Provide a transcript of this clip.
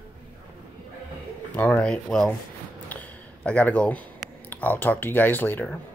Alright, well, I gotta go. I'll talk to you guys later.